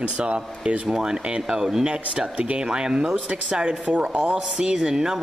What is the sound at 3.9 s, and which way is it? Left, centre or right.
Speech, right.